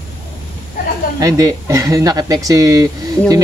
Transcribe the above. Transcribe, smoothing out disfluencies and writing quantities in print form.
Ay, hindi. Nakatext si